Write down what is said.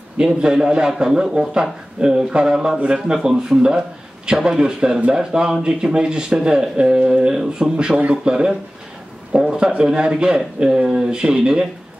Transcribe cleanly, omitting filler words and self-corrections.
Gebze ile alakalı ortak kararlar üretme konusunda çaba gösterdiler. Daha önceki mecliste de sunmuş oldukları orta önerge şeyini